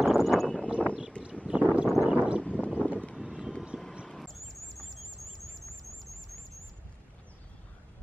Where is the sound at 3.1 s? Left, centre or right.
Centre.